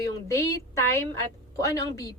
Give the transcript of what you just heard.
Yung date, time, at kung ano ang BP.